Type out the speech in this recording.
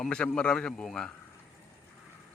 Marami siyang bunga.